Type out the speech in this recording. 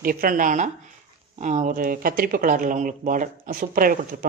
டிஃப்ரெண்ட்டான ஒரு கத்திரிப்பு கலரில் உங்களுக்கு பார்டர் சூப்பராகவே கொடுத்துருப்பாங்க.